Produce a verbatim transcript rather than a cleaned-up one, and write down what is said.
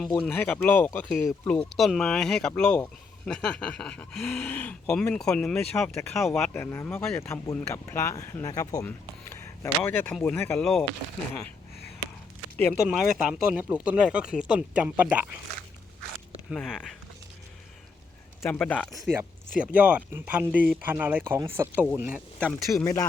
บุญให้กับโลกก็คือปลูกต้นไม้ให้กับโลก ผมเป็นคนไม่ชอบจะเข้าวัดอะนะไม่ค่อยจะทำบุญกับพระนะครับผม แต่ว่าก็จะทำบุญให้กับโลกนะฮะ เตรียมต้นไม้ไว้สามต้นนะปลูกต้นแรกก็คือต้นจำปาดะ นะฮะ จำปาดะเสียบเสียบยอดพันธุ์ดีพันธุ์อะไรของสตูลนะจำชื่อไม่ได้